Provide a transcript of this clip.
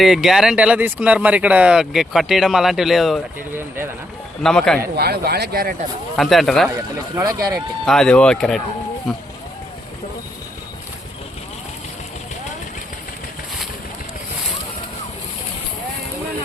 Guarantee ఎలా తీసుకున్నారు మరి? ఇక్కడ కట్టేయడం అలాంటివి లేదు? లేదన్నా. నమ్మకంగా. వాళ్ళే గ్యారెంటీ. అంతే అంటారా? ఎత్తలు ఇచ్చిన వాళ్ళే గ్యారెంటీ. అది ఓకే, రైట్.